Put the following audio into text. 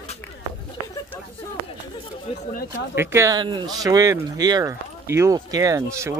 You can swim here. You can swim.